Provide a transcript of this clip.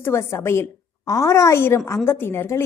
கிறிஸ்துவ சபையில் 6000 அங்கத்தினர்கள்.